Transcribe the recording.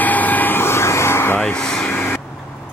Nice.